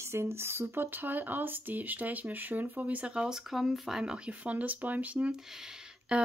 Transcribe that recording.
Die sehen super toll aus. Die stelle ich mir schön vor, wie sie rauskommen. Vor allem auch hier vorne das Bäumchen.